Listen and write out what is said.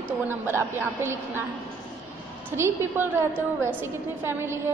तो वो नंबर आप यहाँ पे लिखना है। 3 पीपल रहते हो वैसे कितनी फैमिली है?